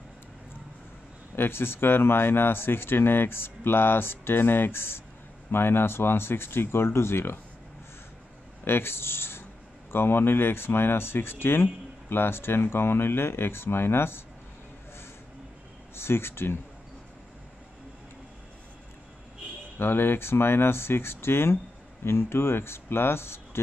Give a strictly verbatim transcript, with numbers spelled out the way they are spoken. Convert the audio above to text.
X square minus sixteen x plus ten x minus one sixty equal to zero. X common নিলে x minus sixteen plus ten common নিলে x minus sixteen, তাহলে x minus sixteen into x plus.